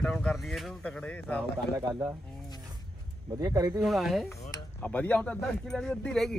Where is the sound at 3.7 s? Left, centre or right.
Centre.